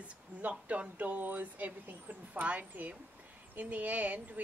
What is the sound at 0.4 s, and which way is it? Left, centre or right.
A woman's voice, right.